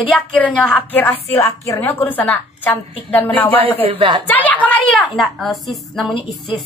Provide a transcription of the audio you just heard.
Jadi akhirnyo, hasil akhirnyo, ko dunsanak cantik dan menawan pakai. Caliak kamari lah. Indak, sis, namonyo Isis.